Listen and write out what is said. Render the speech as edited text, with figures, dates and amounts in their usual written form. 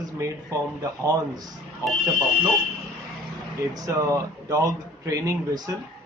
Is made from the horns of the buffalo. It's a dog training whistle.